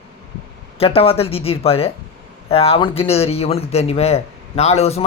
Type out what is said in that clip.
கெட்ட வார்த்தையில் திட்டியிருப்பார். அவனுக்கு என்ன தெரியும், இவனுக்கு தெரியுமே, 4 வருஷமாக.